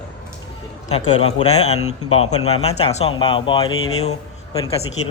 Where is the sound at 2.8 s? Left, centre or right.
Centre.